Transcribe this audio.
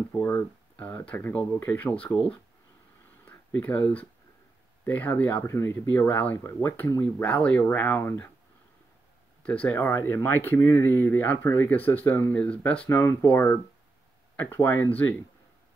For technical and vocational schools, because they have the opportunity to be a rallying point. What can we rally around to say, all right, in my community, the entrepreneurial ecosystem is best known for X, Y, and Z.